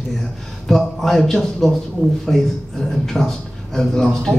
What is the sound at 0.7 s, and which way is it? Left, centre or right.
A man's voice, centre.